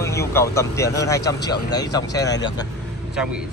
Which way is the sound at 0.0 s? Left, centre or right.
Centre.